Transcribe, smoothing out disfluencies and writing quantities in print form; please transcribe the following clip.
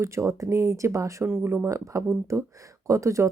যত্নে এই যে বাসনগুলো, ভাবুন তো কত।